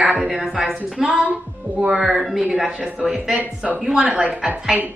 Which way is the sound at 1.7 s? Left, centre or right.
Right.